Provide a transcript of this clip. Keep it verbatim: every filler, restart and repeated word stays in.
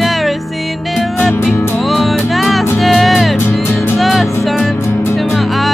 Never seen daylight before, and I stare to the sun till my eyes.